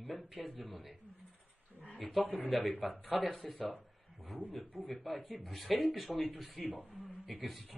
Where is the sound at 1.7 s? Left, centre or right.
Right.